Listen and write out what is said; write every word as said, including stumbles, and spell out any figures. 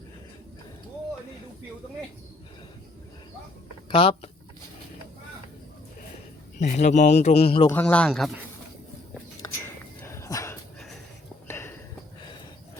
โอ้นี่ดูฟิวตรงนี้ ครับ นี่เรามองตรงลงข้างล่างครับ